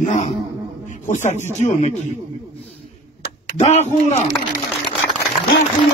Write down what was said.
نه، خو سرچیچی ونه کړي. دا خوره.